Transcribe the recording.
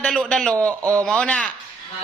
Dalo-dalo, o mao na.